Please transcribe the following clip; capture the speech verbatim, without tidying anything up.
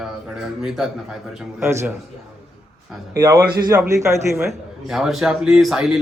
कडे मिळतात ना फायबरच्या मूर्ती. अच्छा. अच्छा. यावर्षीची आपली काय थीम आहे? यावर्षी आपली सायली.